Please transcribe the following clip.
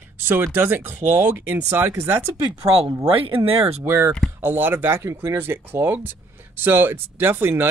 so it doesn't clog inside, because that's a big problem. Right in there is where a lot of vacuum cleaners get clogged. So it's definitely nice.